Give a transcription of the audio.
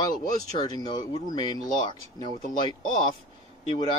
While it was charging though, it would remain locked. Now with the light off, it would